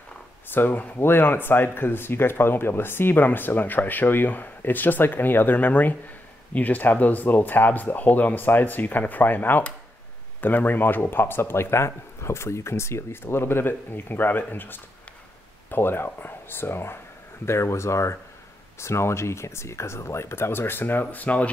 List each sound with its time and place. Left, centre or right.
0.5 s speech: left